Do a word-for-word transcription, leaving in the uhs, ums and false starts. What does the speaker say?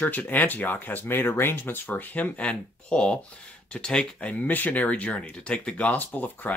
Church at Antioch has made arrangements for him and Paul to take a missionary journey, to take the gospel of Christ.